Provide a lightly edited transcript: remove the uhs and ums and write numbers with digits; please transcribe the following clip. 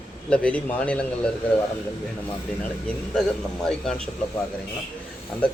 இல்லை வெளி மாநிலங்களில் இருக்கிற வரன்கள் வேணுமா அப்படின்னாலும் எந்த மாதிரி கான்செப்டில் பார்க்குறீங்களோ அந்த.